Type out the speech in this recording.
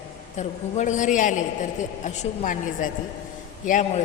तर घुबड घरी आले तर ते अशुभ मानले जाते. यामुळे.